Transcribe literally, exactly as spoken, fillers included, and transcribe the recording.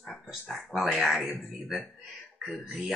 Ah, pois está. Qual é a área de vida que realmente